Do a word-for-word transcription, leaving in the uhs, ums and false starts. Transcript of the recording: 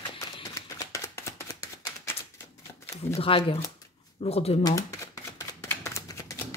Qui vous drague lourdement.